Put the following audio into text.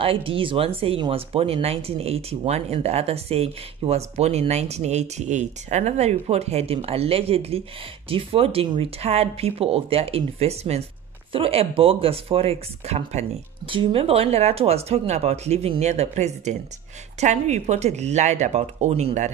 IDs, one saying he was born in 1981 and the other saying he was born in 1988. Another report had him allegedly defrauding retired people of their investments through a bogus forex company. Do you remember when Lerato was talking about living near the president? Tami reportedly lied about owning that